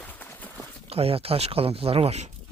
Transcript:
Kaya taş kalıntıları var.